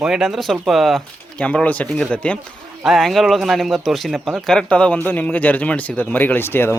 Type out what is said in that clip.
Wide ಅಂದ್ರೆ ಸ್ವಲ್ಪ camera ಒಳಗೆ ಸೆಟ್ಟಿಂಗ್ ಇರ್ತೈತಿ. ಆ ಆ್ಯಂಗಲ್ ಒಳಗೆ ನಾನು ನಿಮ್ಗೆ ತೋರಿಸಿದ್ನಪ್ಪ ಅಂದ್ರೆ ಕರೆಕ್ಟ್ ಅದ ಒಂದು ನಿಮ್ಗೆ ಜಡ್ಜ್ಮೆಂಟ್ ಸಿಗ್ತದೆ, ಮರಿಗಳು ಇಷ್ಟೇ ಅದಾವ.